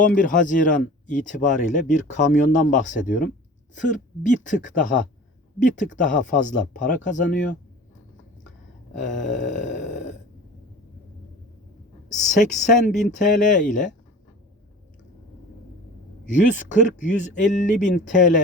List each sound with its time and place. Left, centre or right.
0.0 s speech: left
8.9 s speech: left
12.0 s speech: left
16.2 s speech: left